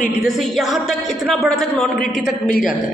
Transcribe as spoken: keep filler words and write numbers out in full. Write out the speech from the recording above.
Gritty, जैसे यहाँ तक इतना बड़ा तक नॉन ग्रिटी तक मिल जाता है।